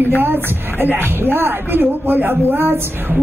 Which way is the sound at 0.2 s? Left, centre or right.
Right.